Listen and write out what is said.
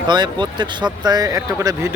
তো আমি প্রত্যেক সপ্তাহে একটা করে ভিডিও।